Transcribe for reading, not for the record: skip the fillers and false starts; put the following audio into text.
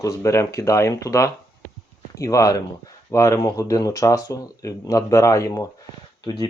Беремо, кидаємо туди і варимо. Варимо годину часу, надбираємо тоді.